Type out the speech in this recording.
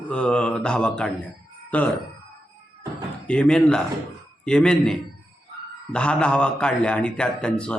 धावा काढल्या, तर येमेनने 10 धावा काढल्या आणि त्यात त्यांचं.